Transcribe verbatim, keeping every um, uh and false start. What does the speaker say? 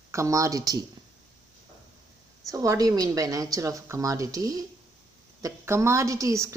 Commodity. So what do you mean by nature of commodity? The commodity is